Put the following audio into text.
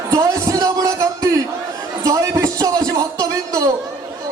জয় শ্রী যমুনাকান্দি, জয় বিশ্ববাসী ভক্তবৃন্দ।